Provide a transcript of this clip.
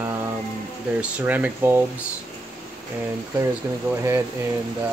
There's ceramic bulbs, and Claire is going to go ahead and